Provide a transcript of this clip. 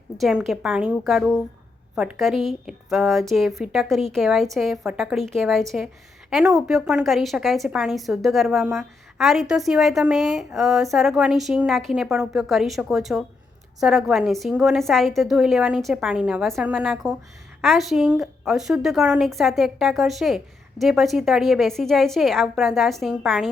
જેમ કે પાણી ઉકાળવું, ફટકરી, જે ફિટકરી કહેવાય છે, ફટકડી કહેવાય છે, એનો ઉપયોગ પણ કરી શકાય છે પાણી શુદ્ધ કરવામાં. આ રીતો સિવાય તમે સરગવાની શીંગ નાખીને પણ ઉપયોગ કરી શકો છો. સરગવાની શીંગોને સારી રીતે ધોઈ લેવાની છે, પાણીના વાસણમાં નાખો. આ શીંગ અશુદ્ધ કણોને એકસાથે એકઠા કરશે, જે પછી તળિયે બેસી જાય છે. આ ઉપરાંત આ શીંગ પાણી